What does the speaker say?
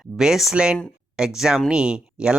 base line ఎగ్జామ్ని ఎలా